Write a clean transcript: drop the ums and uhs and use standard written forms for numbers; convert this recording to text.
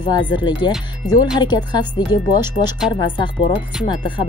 Vazirligi Yo'l harakati xavfsizligi bosh boshqarmasi axborot xizmati xabar.